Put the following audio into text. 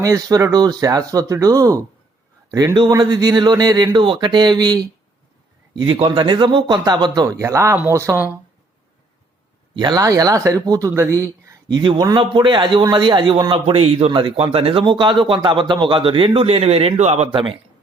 పరమేశ్వరుడు శాశ్వతుడు, రెండు ఉన్నది దీనిలోనే, రెండు ఒక్కటే అవి. ఇది కొంత నిజము, కొంత అబద్ధం. ఎలా మోసం? ఎలా సరిపోతుంది అది? ఇది ఉన్నప్పుడే అది ఉన్నది, అది ఉన్నప్పుడే ఇది ఉన్నది. కొంత నిజము కాదు, కొంత అబద్ధము కాదు. రెండు లేనివే, రెండు అబద్ధమే.